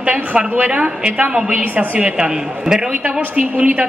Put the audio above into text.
Jarduera eta mobilizazioetan. 45 inpunitate.